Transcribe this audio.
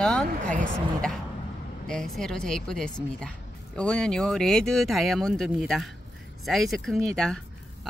가겠습니다. 네, 새로 재입고 됐습니다. 요거는 요 레드 다이아몬드입니다. 사이즈 큽니다.